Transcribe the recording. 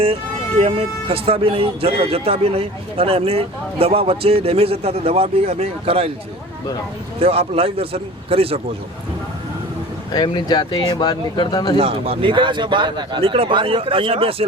એ અમે ખસતા બી નહીં, જતા બી નહીં અને એમની દવા વચ્ચે ડેમેજ હતા તો દવા બી અમે કરાયેલ છે. તે આપ લાઈવ દર્શન કરી શકો છો. એમની જાતે અહીંયા બહાર નીકળતા નથી? ના, બહાર નીકળે છે, બહાર. નીકળે, પણ અહીંયા બેસેલા.